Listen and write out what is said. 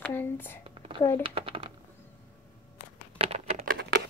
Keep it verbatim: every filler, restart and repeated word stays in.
Friends. Good.